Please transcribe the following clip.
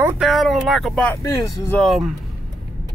One thing I don't like about this is